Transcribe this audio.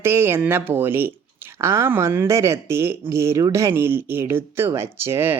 എന്ന പോലെ ആ മന്ദരത്തെ ഗരുഡനിൽ എടുത്തു വച്ച്.